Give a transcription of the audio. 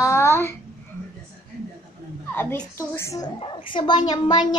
Habis itu sebanyak-banyak.